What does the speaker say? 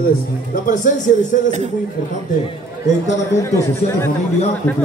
La presencia de ustedes es muy importante en cada evento social de familia.